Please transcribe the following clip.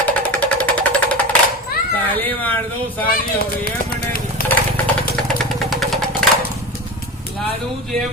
ताली मार दो, शादी हो रही है। लाडू।